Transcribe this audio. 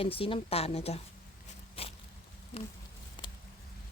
เป็นสีน้ำตาลนะจ๊ะ